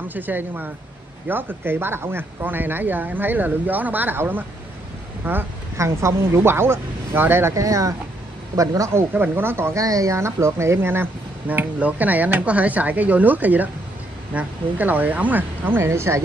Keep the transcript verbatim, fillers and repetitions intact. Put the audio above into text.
xê xê nhưng mà gió cực kỳ bá đạo nha. Con này nãy giờ em thấy là lượng gió nó bá đạo lắm á. Đó, thằng Phong Vũ Bảo đó. Rồi đây là cái, cái bình của nó. Ô, cái bình của nó còn cái nắp lược này em nha anh em. Nè, lược cái này anh em có thể xài cái vô nước hay gì đó. Nè, nguyên cái lòi ống nè, ống này để xài.